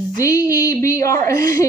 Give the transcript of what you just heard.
Z-E-B-R-A.